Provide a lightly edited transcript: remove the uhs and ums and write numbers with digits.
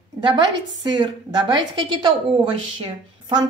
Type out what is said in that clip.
Добавить сыр, добавить какие-то овощи.